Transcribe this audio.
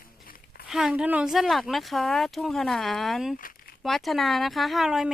ห่างถนนเส้นหลักนะคะ ทุ่งขนาน วัฒนานะคะ 500 เม